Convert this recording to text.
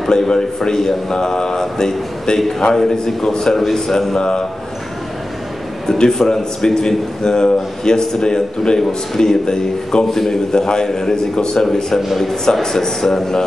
Play very free and they take high risk service, and the difference between yesterday and today was clear. They continue with the high risk service and with success, and